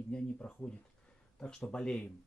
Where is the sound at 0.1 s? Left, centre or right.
Centre.